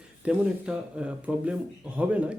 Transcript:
তেমন একটা প্রবলেম হবে না।